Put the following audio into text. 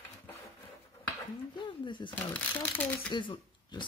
And yeah, this is how it shuffles. It's just